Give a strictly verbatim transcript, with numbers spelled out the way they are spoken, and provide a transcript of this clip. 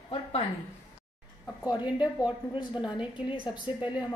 और पानी। अब coriander pot noodles बनाने के लिए सबसे पहले हम।